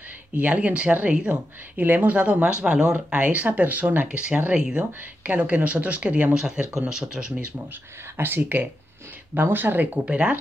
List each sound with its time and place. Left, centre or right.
0.4 s speech: right
1.3 s speech: right; by 3.2 s centre
3.2 s speech: right
4.1 s speech: right
6.3 s speech: centre
8.2 s speech: right
10.0 s speech: right